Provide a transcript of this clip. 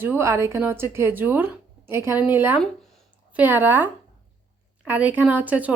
আর এখানে হচ্ছে খেজুর, এখানে নিলাম পেয়ারা, আর এখানে হচ্ছে।